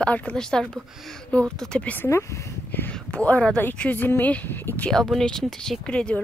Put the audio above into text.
Arkadaşlar bu Nohutlu Tepesi'ne. Bu arada 222 abone için teşekkür ediyorum.